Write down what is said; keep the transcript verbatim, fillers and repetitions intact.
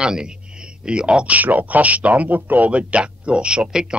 Han i, i aksla og kasta han bortover dekket, og så fikk han.